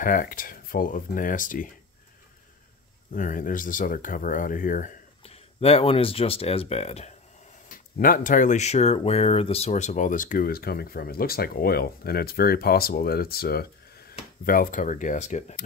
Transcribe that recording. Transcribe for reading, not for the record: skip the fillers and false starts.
Packed full of nasty. All right, there's this other cover out of here. That one is just as bad. Not entirely sure where the source of all this goo is coming from. It looks like oil, and it's very possible that it's a valve cover gasket.